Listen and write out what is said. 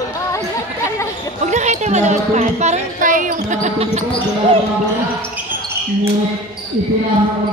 Huwag na kayo tayo manood pa. Parang tayo yung Number 24, dalawa ang bola. Ngunit ipinasa.